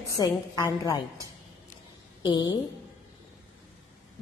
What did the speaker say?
Sing and write. A.